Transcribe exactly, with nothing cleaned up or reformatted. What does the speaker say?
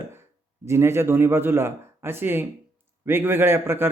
जिन्याच्या दोन्ही बाजूला असे वेगवेगळ्या प्रकार.